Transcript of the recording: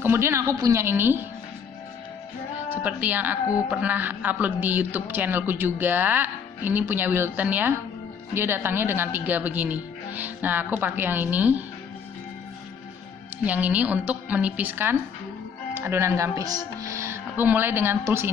Kemudian aku punya ini, seperti yang aku pernah upload di YouTube channelku juga. Ini punya Wilton ya. Dia datangnya dengan 3 begini. Nah, aku pakai yang ini. Yang ini untuk menipiskan adonan gampis. Aku mulai dengan tools ini.